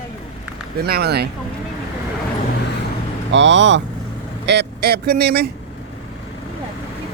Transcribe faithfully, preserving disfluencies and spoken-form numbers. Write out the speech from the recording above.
เดินหน้ามาไหน อ๋อ แอบแอบขึ้นนี่ไหม